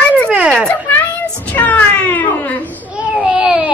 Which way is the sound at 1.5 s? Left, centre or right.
Left.